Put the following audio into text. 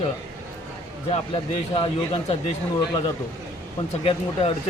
ज्या आपला देश हा युवकांचा देश म्हणून ओळखला जातो, पण सगळ्यात मोठ्या अडचण.